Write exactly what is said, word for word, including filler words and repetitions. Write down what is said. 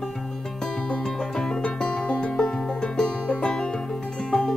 (no speech)